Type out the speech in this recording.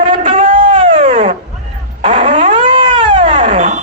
ఆహా!